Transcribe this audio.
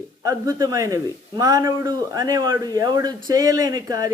అద్భుతమైనవి. మానవుడు అనేవాడు ఎవడు చేయలేని కార్యం.